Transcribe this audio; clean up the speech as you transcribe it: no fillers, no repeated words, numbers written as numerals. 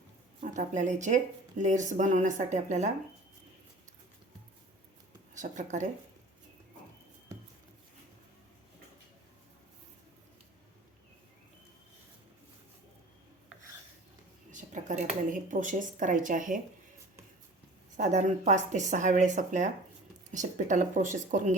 आता आपल्याला याचे लेयर्स बनवण्यासाठी आपल्याला अशा प्रकारे आपल्याला हे प्रोसेस करायचे आहे. साधारण 5 ते 6 वेळेस आपल्या अशा पिठाला प्रोसेस करून.